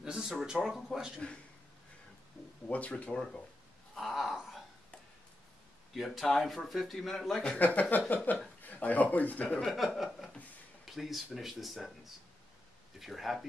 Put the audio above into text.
Is this a rhetorical question? What's rhetorical? Ah. Do you have time for a 15-minute lecture? I always do. Please finish this sentence. If you're happy.